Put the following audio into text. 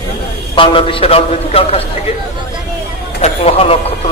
বাংলাদেশের রাজনৈতিক আকাশ থেকে এক মহানক্ষত্র।